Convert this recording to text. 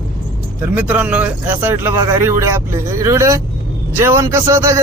तर मित्रांनो, या साईडला बघा रिवडे आपले. रिवडे, जेवण कसं होतं?